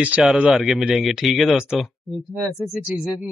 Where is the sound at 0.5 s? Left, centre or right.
Centre.